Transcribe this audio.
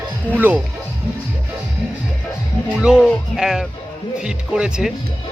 কুলো কুলো ফিট করেছে।